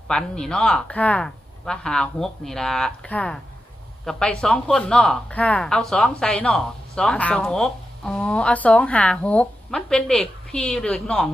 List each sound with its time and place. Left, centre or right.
0.1 s speech: centre